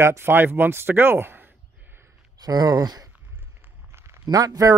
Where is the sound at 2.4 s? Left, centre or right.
Right.